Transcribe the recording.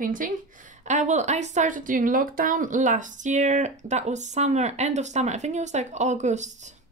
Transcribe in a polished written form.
Painting. Well, I started during lockdown last year. That was summer, end of summer. I think it was like August.